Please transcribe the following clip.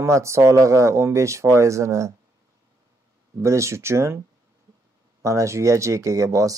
Daromad solig'i 15%ini bilish uchun mana shu yacheykaga bosib.